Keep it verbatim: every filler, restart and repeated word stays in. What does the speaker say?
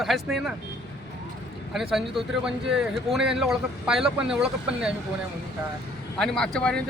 आहेच नाही ना. आणि संजय धोत्रे म्हणजे हे कोण आहे, यांना ओळखत पाहिलं पण नाही, ओळखत पण नाही आम्ही कोण आहे म्हणून काय. आणि मागच्या बारीने.